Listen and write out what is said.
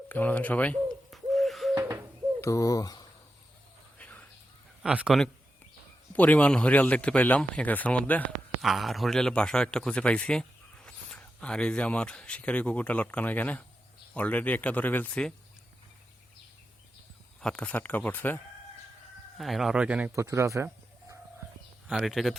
কেমন আছেন সবাই? তো আজকে অনেক পরিমাণ হরিয়াল দেখতে পাইলাম এই গাছের মধ্যে, আর হরিয়ালের বাসা একটা খুঁজে পাইছি। আর এই যে আমার শিকারি কুকুরটা লটকানো এখানে, অলরেডি একটা ধরে ফেলছি, ফাটকা সাটকা পড়ছে। আর আরও এখানে প্রচুর আছে। আর এটাকে।